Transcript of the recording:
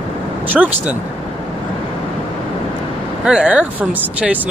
Truxton. Heard of Eric from Chasing